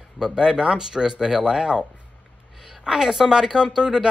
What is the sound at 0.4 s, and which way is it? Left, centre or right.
Speech, centre.